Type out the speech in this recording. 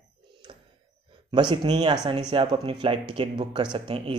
बस इतनी ही आसानी से आप अपनी flight ticket book कर सकते हैं।